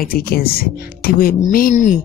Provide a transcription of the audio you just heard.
Against. There were many.